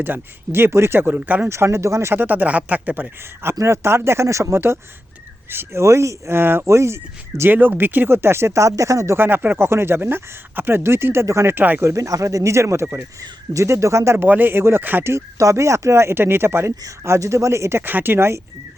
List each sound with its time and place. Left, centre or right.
0.0 s speech: right
1.5 s speech: right
3.6 s speech: right
9.1 s speech: right
11.5 s speech: right
11.8 s speech: right
14.3 s speech: right